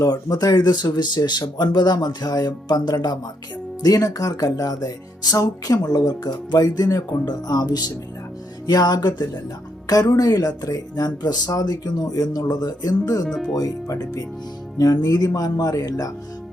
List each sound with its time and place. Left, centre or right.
0.0 s speech: left
3.8 s speech: left
13.2 s speech: centre
13.5 s speech: left